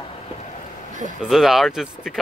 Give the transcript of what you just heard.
Is it hard to